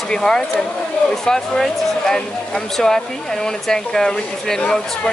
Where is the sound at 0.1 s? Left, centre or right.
Centre.